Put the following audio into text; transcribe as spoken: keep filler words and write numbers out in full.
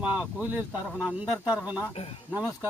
మా కూలీల తరఫున, అందరి తరఫున నమస్కారం.